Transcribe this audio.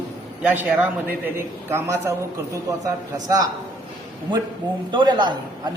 या शहरामध्ये त्यांनी कामाचा व कर्तृत्वाचा ठसा उमटवलेला आहे आणि.